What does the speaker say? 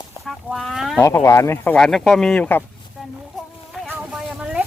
ผักหวาน อ๋อผักหวานนี่ผักหวานยังพอมีอยู่ครับ แต่หนูคงไม่เอาใบอะมันเล็ก